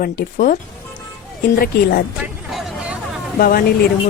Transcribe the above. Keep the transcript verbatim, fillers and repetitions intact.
Twenty four Indrakeeladri భవానీలు irumudi.